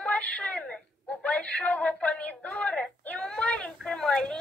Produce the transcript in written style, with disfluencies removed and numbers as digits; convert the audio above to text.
Машины, у большого помидора и у маленькой малины.